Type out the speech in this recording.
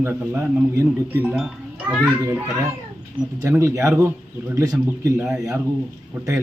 ಹಾಕಲ್ಲ, ನಮಗೇನು ಗೊತ್ತಿಲ್ಲ, ಅದು ಇದು ಹೇಳ್ತಾರೆ. ಮತ್ತು ಜನಗಳಿಗೆ ಯಾರಿಗೂ ರೆಗ್ಯುಲೇಷನ್ ಬುಕ್ ಇಲ್ಲ, ಯಾರಿಗೂ ಕೊಟ್ಟೇ ಇಲ್ಲ.